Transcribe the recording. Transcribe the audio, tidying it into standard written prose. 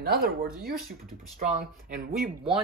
In other words, you're super duper strong, and we want